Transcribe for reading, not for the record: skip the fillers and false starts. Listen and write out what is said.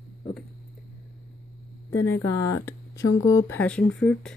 Okay. Then I got Jungkook Passionfruit.